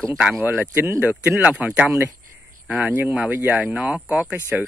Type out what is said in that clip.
Cũng tạm gọi là chín được 95% đi. Nhưng mà bây giờ nó có cái sự.